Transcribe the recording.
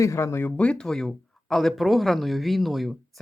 Виграною битвою, але програною війною. Це